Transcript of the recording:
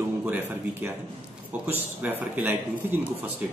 लोगों को रेफर भी किया है और कुछ रेफर के लायक नहीं थे जिनको फर्स्ट एड।